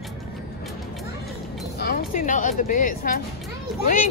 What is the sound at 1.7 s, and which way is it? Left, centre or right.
Speech, left.